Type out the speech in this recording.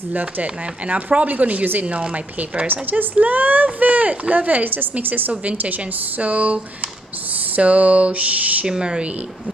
Loved it, and I'm probably going to use it in all my papers. I just love it, love it. It just makes it so vintage and so, so shimmery.